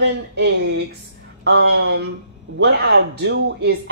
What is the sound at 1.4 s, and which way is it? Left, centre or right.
Speech, right.